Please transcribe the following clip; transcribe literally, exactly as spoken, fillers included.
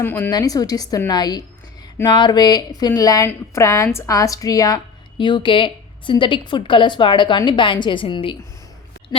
ఉందని సూచిస్తున్నాయి. Norway, Finland, France, Austria, U K synthetic food colours వాడకాన్ని ban చేసింది.